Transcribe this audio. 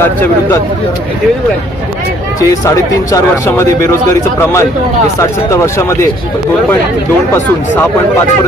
च्या विरुद्धात जे 3.5-4 वर्षामध्ये बेरोजगारीचं प्रमाण हे 60-70 वर्षामध्ये 2.2 पासून 6.5 पर्यंत.